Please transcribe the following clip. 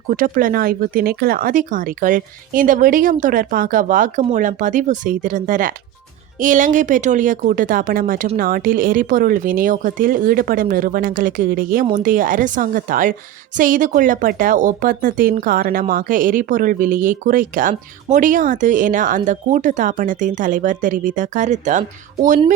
குற்றப்புலனாய்வு திணைக்கள அதிகாரிகள் இந்த விடயம் தொடர்பாக வாக்குமூலம் பதிவு செய்திருந்தனர். இலங்கை பெட்ரோலிய கூட்டுத்தாபனம் மற்றும் நாட்டில் எரிபொருள் விநியோகத்தில் ஈடுபடும் நிறுவனங்களுக்கு இடையே முந்தைய அரசாங்கத்தால் செய்து கொள்ளப்பட்ட ஒப்பந்தத்தின் காரணமாக எரிபொருள் விலையை குறைக்க முடியாது என அந்த கூட்டுத்தாபனத்தின் தலைவர் தெரிவித்த கருத்து உண்மை.